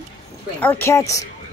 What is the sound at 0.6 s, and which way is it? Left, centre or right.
Speech, centre.